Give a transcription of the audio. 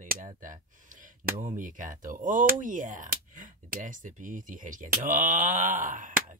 Delta. No Mikato. Oh yeah! That's the beauty. Oh!